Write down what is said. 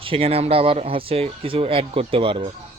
সেখানে আমরা আবার হচ্ছে কিছু অ্যাড করতে পারবো।